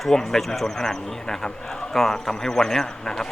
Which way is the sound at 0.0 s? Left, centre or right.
Centre.